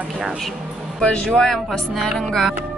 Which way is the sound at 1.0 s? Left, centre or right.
Centre.